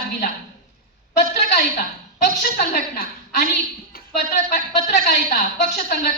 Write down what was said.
राबविला. पत्रकारिता, पक्ष संघटना आणि पत्रकारिता, पक्ष संघटना.